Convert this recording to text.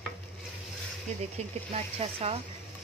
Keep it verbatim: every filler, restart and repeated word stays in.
ये देखें कितना अच्छा सा।